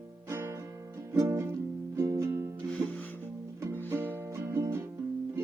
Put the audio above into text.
(no speech)